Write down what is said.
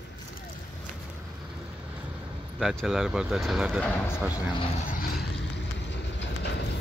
Dachalar bor, dachalarda sarjanyapman.